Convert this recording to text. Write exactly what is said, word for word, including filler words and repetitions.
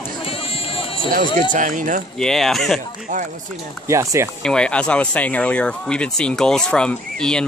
So that was good timing, huh? Yeah. All right, we'll see you, man. Yeah, see ya. Anyway, as I was saying earlier, we've been seeing goals from Ian.